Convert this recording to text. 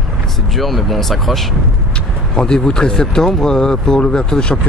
C'est dur, mais bon, on s'accroche. Rendez-vous 13 septembre pour l'ouverture du championnat.